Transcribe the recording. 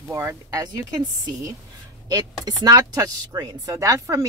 Board, as you can see, it's not touchscreen. So that for me